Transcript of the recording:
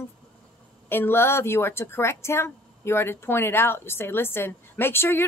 In love, you are to correct him. You are to point it out. You say, listen, make sure you're